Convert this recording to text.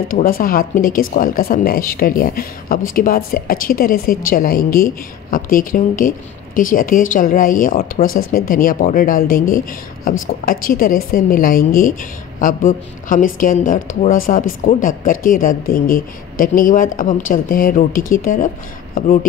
थोड़ा सा हाथ में लेके इसको हल्का सा मैश कर लिया है। अब उसके बाद इसे अच्छी तरह से चलाएंगे। आप देख रहे होंगे कि ये अच्छे से चल रहा है ये, और थोड़ा सा इसमें धनिया पाउडर डाल देंगे। अब इसको अच्छी तरह से मिलाएंगे। अब हम इसके अंदर थोड़ा सा अब इसको ढक करके रख देंगे। ढकने के बाद अब हम चलते हैं रोटी की तरफ। अब रोटी।